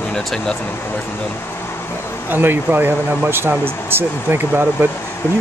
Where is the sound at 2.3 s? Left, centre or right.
Right.